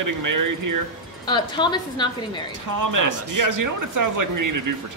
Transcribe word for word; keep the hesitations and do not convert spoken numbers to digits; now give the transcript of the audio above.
Getting married here? Uh, Thomas is not getting married. Thomas. Thomas. You guys, you know what it sounds like we need to do for